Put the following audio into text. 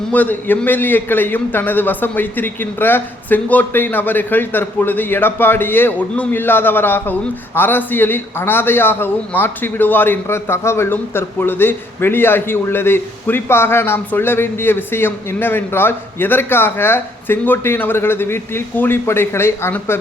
9 எம்எல்ஏக்களையும் தனது வசம் வைத்திருக்கின்ற செங்கோட்டையன் அவர்கள் தற்பொழுது எடப்பாடியே ஒன்றும் இல்லாதவராகவும் அரசியலில் அனாதையாகவும் மாற்றிவிடுவார் என்ற தகவலும் தற்பொழுது வெளியாகி உள்ளது. குறிப்பாக நாம் சொல்ல வேண்டிய விஷயம் என்னவென்றால், எதற்காக செங்கோட்டையன் அவர்களது வீட்டில் கூலிப்படைகளை அனுப்ப